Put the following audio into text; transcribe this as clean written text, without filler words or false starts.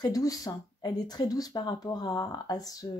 Très douce, elle est très douce par rapport à ce.